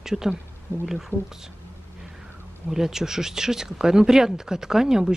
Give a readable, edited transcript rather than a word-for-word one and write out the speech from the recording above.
Что там? Оля Фолкс. Оля, что, шерсть какая? Ну, приятная такая ткань необычная.